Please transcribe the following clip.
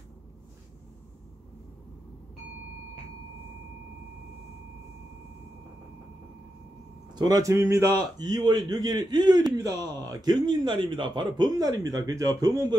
좋은 아침입니다. 2월 6일 일요일입니다. 경인날입니다. 바로 범날입니다. 그죠? 범은.